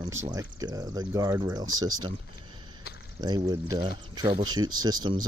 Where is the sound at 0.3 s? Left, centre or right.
Centre.